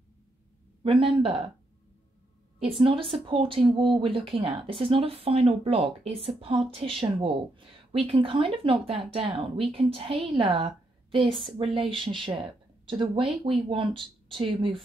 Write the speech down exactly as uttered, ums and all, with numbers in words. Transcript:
Remember, it's not a supporting wall we're looking at. This is not a final block, it's a partition wall. We can kind of knock that down. We can tailor this relationship to the way we want to move.